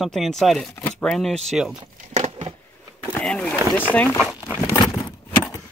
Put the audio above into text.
Something inside it. It's brand new, sealed. And we got this thing.